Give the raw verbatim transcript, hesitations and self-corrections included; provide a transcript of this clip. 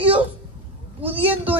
Dios, pudiendo